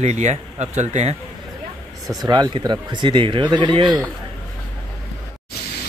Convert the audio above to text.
ले लिया है, अब चलते हैं ससुराल की तरफ। खुशी देख रहे हो दगड़ियों।